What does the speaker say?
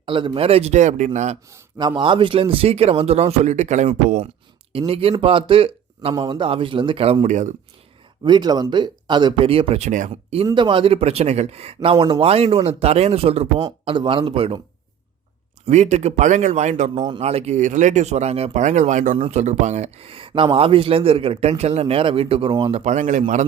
அல்லது மேரேஜ் டே அப்படின்னா நாம் ஆஃபீஸ்லேருந்து சீக்கிரம் வந்துடுறோம்னு சொல்லிவிட்டு கிளம்பி போவோம். இன்றைக்கின்னு பார்த்து நம்ம வந்து ஆஃபீஸ்லேருந்து கிளம்ப முடியாது. வீட்டில் வந்து அது பெரிய பிரச்சனையாகும். இந்த மாதிரி பிரச்சனைகள், நான் ஒன்று வாங்கிட்டு ஒன்று தரேன்னு சொல்லிருப்போம், அது மறந்து போயிடும். வீட்டுக்கு பழங்கள் வாங்கிட்டு வரணும், நாளைக்கு ரிலேட்டிவ்ஸ் வராங்க, பழங்கள் வாங்கிட்டு வரணும்னு சொல்லியிருப்பாங்க. நாம் ஆஃபீஸ்லேருந்து இருக்கிற டென்ஷனில் நேராக வீட்டுக்கு வருவோம், அந்த பழங்களை மறந்து.